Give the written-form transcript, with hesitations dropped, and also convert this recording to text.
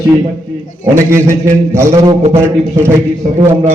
অনেকে এসেছেন, ঝালদারও কোঅপারেটিভ সোসাইটির সাথেও আমরা।